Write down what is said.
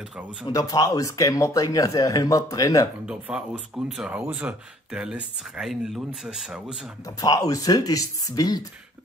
Draußen. Und der Pfarrer aus Gammertingen, der immer drinnen. Und der Pfarrer aus Gunzenhausen, der lässt's rein Lunze sausen. Der Pfarrer aus Sylt ist's wild.